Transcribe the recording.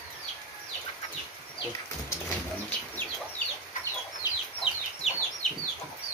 Ito. Ano?